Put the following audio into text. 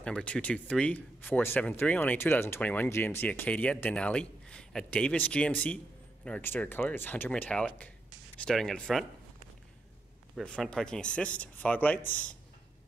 Number 223473 on a 2021 GMC Acadia Denali at Davis GMC. And our exterior color is Hunter Metallic. Starting at the front, rear front parking assist, fog lights.